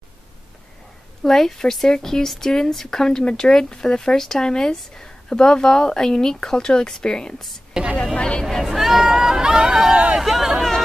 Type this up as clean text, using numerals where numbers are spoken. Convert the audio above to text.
Life for Syracuse students who come to Madrid for the first time is, above all, a unique cultural experience.